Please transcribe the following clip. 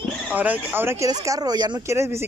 Ahora quieres carro, ya no quieres bicicleta.